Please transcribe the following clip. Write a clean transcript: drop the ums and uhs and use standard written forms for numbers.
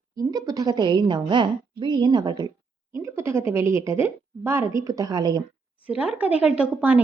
இந்த புத்தகத்தை எழுதினவங்க விழியன் அவர்கள். இந்த புத்தகத்தை வெளியிட்டது பாரதி புத்தகாலயம். சிறார் கதைகள் தொகுப்பான.